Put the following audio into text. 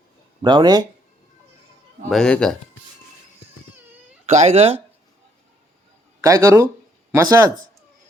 ब्रावणे बघ का काय ग, काय करू मसाज?